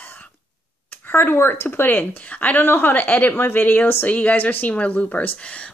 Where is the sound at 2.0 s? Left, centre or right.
Left.